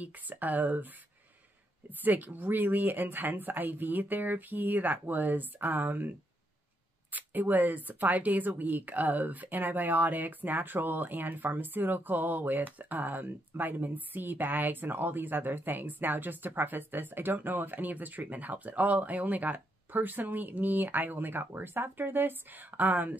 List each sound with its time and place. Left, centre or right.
0.0 s speech: right
2.0 s speech: right